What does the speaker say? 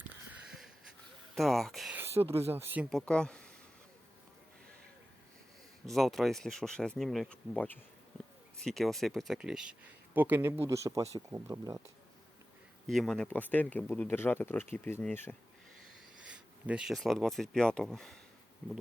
Так, все, друзі, всім пока. Завтра, якщо що, ще знімлю, якщо побачу, скільки осипеться кліщ. Поки не буду ще пасіку обробляти. Є в мене пластинки, буду держати трошки пізніше. Десь числа 25-го. Буду.